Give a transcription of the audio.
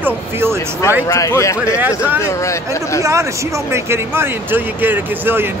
Don't feel it's right to put ads on it. Right. And to be honest, you don't make any money until you get a gazillion